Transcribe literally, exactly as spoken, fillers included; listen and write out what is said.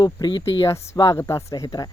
ಪ್ರೀತಿಯ ಸ್ವಾಗತ ಸ್ನೇಹಿತರೆ.